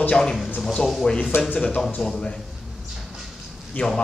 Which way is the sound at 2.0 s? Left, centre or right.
Centre.